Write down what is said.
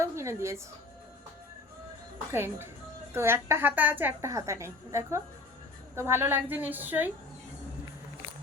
কিনে দিয়েছি ফ্রেন্ড। তো একটা হাতা আছে, একটা হাতা নেই, দেখো। তো ভালো লাগছে নিশ্চয়ই।